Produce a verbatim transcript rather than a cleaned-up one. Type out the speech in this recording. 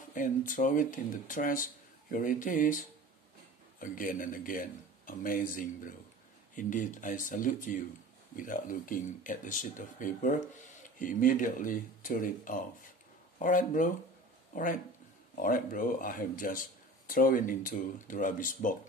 And throw it in the trash. Here it is. Again and again. Amazing, bro. Indeed, I salute you. Without looking at the sheet of paper, he immediately tore it off. Alright, bro. Alright. Alright, bro. I have just thrown it into the rubbish box.